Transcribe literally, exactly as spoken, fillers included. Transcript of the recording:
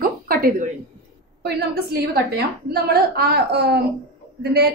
Cut ചെയ്ത് കഴിഞ്ഞു. അപ്പോൾ ഇനി നമുക്ക് സ്ലീവ് കട്ട് ചെയ്യാം. ഇത് നമ്മൾ ആ ഇതിന്റെ.